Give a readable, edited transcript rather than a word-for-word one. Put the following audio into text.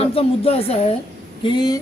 आमचा मुद्दा असा आहे की.